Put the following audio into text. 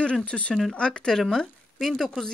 Görüntüsünün aktarımı.